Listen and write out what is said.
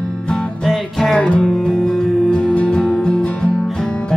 Let it carry you.